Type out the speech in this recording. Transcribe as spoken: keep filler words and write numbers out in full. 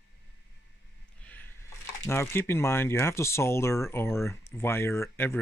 Now keep in mind you have to solder or wire every